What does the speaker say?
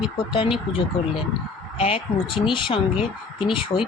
বিপত্তারিণী পুজো করলেন। এক মুচিনির সঙ্গে তিনি সই।